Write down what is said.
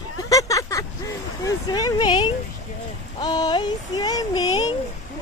He's swimming. Oh, he's swimming.